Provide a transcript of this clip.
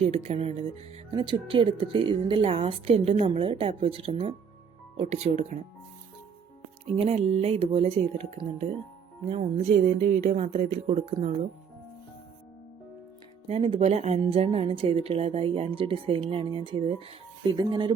എടുക്കണം വേണ്ടത്. അങ്ങനെ ചുറ്റിയെടുത്തിട്ട് ഇതിന്റെ ലാസ്റ്റ് എൻഡും നമ്മൾ ടാപ്പ് വെച്ചിട്ടൊന്ന് ഒട്ടിച്ചു കൊടുക്കണം. ഇങ്ങനെ എല്ലാം ഇതുപോലെ ചെയ്തെടുക്കുന്നുണ്ട്. ഞാൻ ഒന്ന് ചെയ്തതിന്റെ വീഡിയോ മാത്രമേ ഇതിൽ കൊടുക്കുന്നുള്ളൂ. ഞാൻ ഇതുപോലെ 5 എണ്ണമാണ് ചെയ്തിട്ടുള്ളത്. ഈ 5 ഡിസൈനിലാണ് ഞാൻ ചെയ്തത്. അപ്പോൾ ഇതിങ്ങനെ ഒരു